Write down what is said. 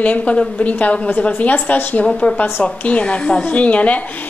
Lembro quando eu brincava com você, eu falava assim, e as caixinhas, vamos pôr paçoquinha na caixinha, né?